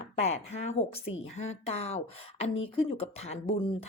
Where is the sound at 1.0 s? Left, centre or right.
Left.